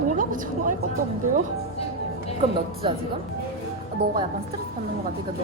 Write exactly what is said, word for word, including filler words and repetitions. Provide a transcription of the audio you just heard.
뭐라고 전화할 것도 없는데요? 그럼 몇 주야 지금? 너가 약간 스트레스 받는 것 같으니까.